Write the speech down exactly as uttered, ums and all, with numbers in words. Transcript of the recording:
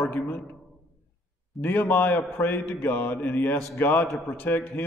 Argument. Nehemiah prayed to God and he asked God to protect him.